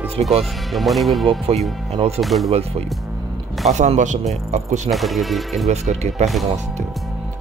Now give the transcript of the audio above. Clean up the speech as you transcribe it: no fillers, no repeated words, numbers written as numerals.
It's because your money will work for you and also build wealth for you. आसान भाषा में आप कुछ ना करके भी इन्वेस्ट करके पैसे कमा सकते हो।